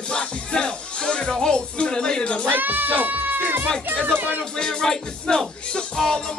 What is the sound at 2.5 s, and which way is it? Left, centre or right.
Speech, right.